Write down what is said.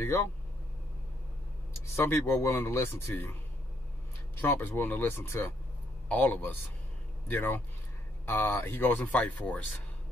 You go. Some people are willing to listen to you. Trump is willing to listen to all of us. You know, he goes and fight for us.